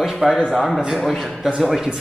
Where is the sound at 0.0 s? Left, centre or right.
Centre.